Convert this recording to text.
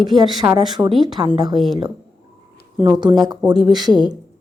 Olivier সারা শরীর ঠান্ডা হয়ে এলো। নতুন এক পরিবেশে।